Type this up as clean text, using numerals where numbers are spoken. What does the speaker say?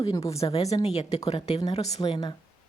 Він був завезений як декоративна рослина.